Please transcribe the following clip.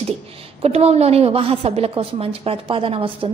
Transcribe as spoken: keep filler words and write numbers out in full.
కుటుంబంలోని వివాహ సభ్యుల కోసం మంచి ప్రతిపాదన వస్తుంది.